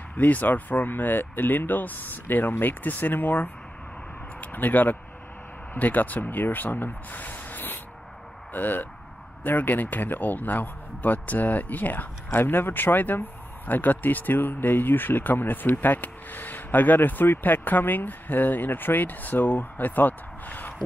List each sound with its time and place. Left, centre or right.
0.2 s speech: left